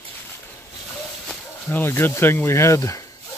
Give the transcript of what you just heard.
Well, a good thing we had